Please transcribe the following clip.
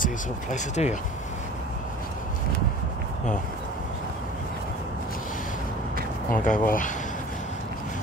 These sort of places, do you? Well, I want to go.